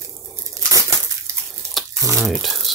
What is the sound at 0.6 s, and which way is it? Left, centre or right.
Crushing, right.